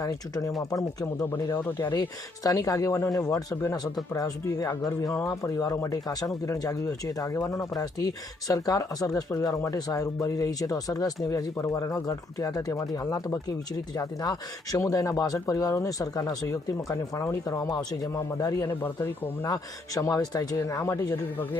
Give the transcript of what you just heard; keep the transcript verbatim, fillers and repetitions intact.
સ્થાનિક ચૂંટણીઓમાં પણ મુખ્ય મુદ્દો બની રહ્યો હતો. ત્યારે સ્થાનિક આગેવાનો અને વોર્ડ સભ્યોના સતત પ્રયાસોથી આ ઘર વિહોણા પરિવારો માટે એક આશાનું કિરણ જાગ્યું છે. તો આગેવાનોના પ્રયાસથી સરકાર અસરગ્રસ્ત પરિવારો માટે સહાયરૂપ બની રહી છે. તો અસરગ્રસ્ત નેવ્યાસી પરિવારોના ઘર તૂટ્યા હતા, તેમાંથી હાલના તબક્કે વિચલિત જાતિના સમુદાયના બાસઠ પરિવારોને સરકારના સહયોગથી મકાનની ફાળવણી કરવામાં આવશે, જેમાં મદારી અને ભરથરી કોમના સમાવેશ થાય છે અને આ માટે જરૂરી પ્રક્રિયા.